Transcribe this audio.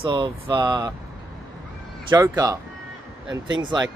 Of Joker and things like